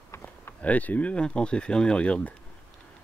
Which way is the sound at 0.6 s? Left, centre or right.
Left.